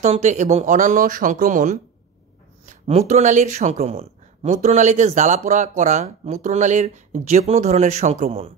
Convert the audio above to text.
তন্ত্রে এবং অন্যান্য সংক্রমণ, মূত্রনালীর সংক্রমণ, মূত্রনালীতে জ্বালাপোড়া করা, মূত্রনালীর যে কোনো ধরনের সংক্রমণ।